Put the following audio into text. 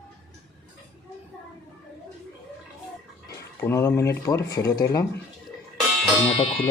15 minute পর ফেরত এলাম, ঢাকনাটা খুলে।